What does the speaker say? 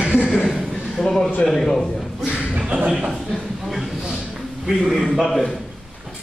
Solo forza di cosa. Quindi va bene.